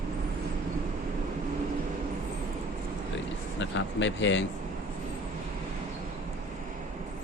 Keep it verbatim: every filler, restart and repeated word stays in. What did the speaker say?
นะครับ ไม่แพง